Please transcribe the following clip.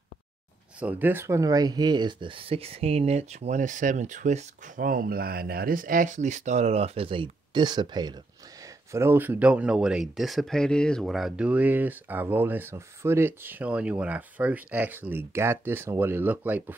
So this one right here is the 16-inch 1-7 twist chrome line. Now this actually started off as a dissipator. For those who don't know what a dissipator is, what I do is I roll in some footage showing you when I first actually got this and what it looked like before.